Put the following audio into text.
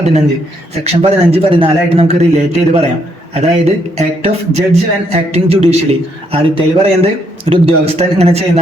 15, section 15 14 നമുക്ക് relate ചെയ്ത് പറയാം. അതായത് act of judge when acting judicially. ആദ്യത്തേൽ പറയുന്നത് ഒരു ഉദ്യോഗസ്ഥൻ ഇങ്ങനെ ചെയ്യുന്ന.